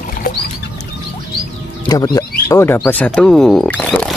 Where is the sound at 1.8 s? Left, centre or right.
Centre.